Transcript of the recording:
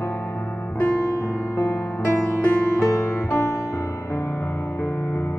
(no speech)